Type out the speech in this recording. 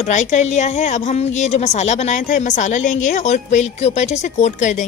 Dry कर लिया है। अब हम ये जो मसाला बनाया था ये मसाला लेंगे और क्वेल के ऊपर अच्छे से कोट कर देंगे।